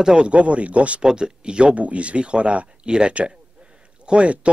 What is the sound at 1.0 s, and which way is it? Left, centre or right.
Speech, right.